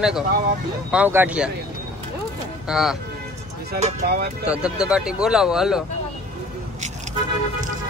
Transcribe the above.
પાવ ગાંઠિયા. હા, તો ધબધબાટી બોલાવો. હાલો.